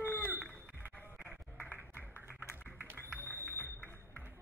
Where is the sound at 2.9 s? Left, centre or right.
Left.